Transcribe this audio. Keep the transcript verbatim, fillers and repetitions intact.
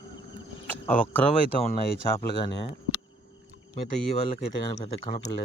ఆ ఒక్కరవ అయితే ఉన్నాయి చేపలు కానీ, మిగతా ఈ వాళ్ళకైతే కానీ పెద్ద కనపడలేదు.